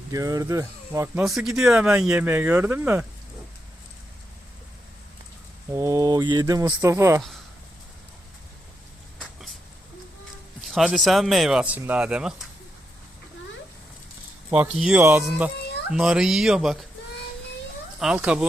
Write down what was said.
Gördü. Bak nasıl gidiyor hemen yemeğe, gördün mü? Oo, yedi Mustafa. Hadi sen meyve at şimdi Adem'e. Bak yiyor ağzında. Narı yiyor bak. Al kabuğunu.